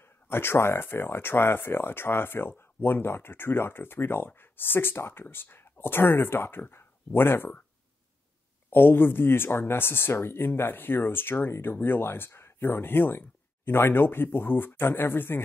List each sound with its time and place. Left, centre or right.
0.0 s speech: left
8.6 s speech: left